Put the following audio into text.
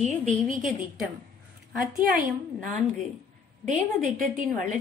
தெய்வீக திட்டம். அத்தியாயம் 4. தேவ திட்டத்தின் வளர்ச்சி.